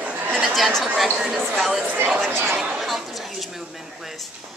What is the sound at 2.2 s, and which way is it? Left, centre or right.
Speech, right.